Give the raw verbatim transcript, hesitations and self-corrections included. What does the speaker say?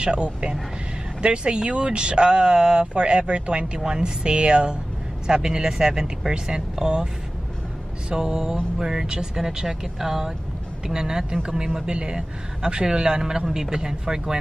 Siya open. There's a huge uh, Forever twenty-one sale. Sabi nila seventy percent off. So, we're just gonna check it out. Tingnan natin kung may mabili. Actually, wala naman akong bibilhin for Gwen.